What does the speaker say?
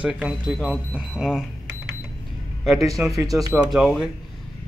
Country count, additional features पे आप जाओगे।